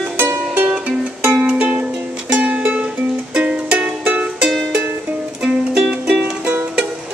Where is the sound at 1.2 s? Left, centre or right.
Right.